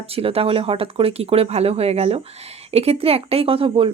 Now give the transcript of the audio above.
ছিল, তাহলে হঠাৎ করে কি করে ভালো হয়ে গেল? এক্ষেত্রে একটাই কথা বলবো।